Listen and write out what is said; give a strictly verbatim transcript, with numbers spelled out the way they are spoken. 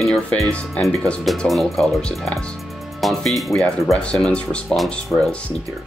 In your face and because of the tonal colors it has. On feet, we have the Raf Simons Response Trail sneaker.